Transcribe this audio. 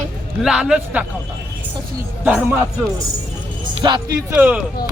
लालच दाखवतात. कसली? धर्माचं, जातीचं.